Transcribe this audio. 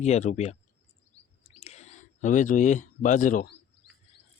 11 રૂપિયા. હવે જોઈએ બાજરો.